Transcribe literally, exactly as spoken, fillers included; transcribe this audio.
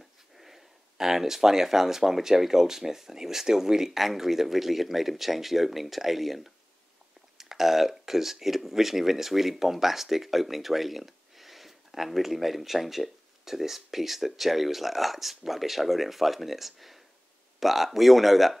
And it's funny, I found this one with Jerry Goldsmith, and he was still really angry that Ridley had made him change the opening to Alien, because uh, he'd originally written this really bombastic opening to Alien, and Ridley made him change it to this piece that Jerry was like, ah, oh, it's rubbish, I wrote it in five minutes. But we all know that.